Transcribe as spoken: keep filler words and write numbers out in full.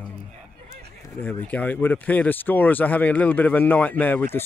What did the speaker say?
There we go. It would appear the scorers are having a little bit of a nightmare with the